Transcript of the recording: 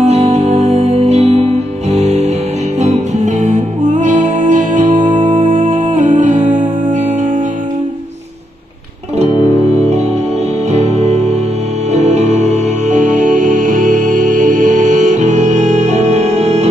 Hope it works.